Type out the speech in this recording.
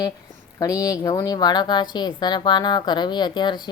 कडिये घेऊनी बाळकाशी स्तनपान करवी अतिहर्षी.